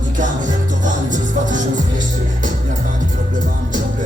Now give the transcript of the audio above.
Traktowani przez 2200. Gniatani problemami ciągle.